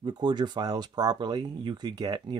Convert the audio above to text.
record your files properly, you could get,